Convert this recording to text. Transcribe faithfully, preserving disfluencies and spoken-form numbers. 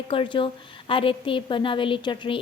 કરજો. આ રીતથી બનાવેલી ચટણી.